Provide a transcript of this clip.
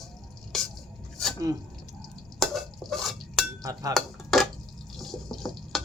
ผัดผัก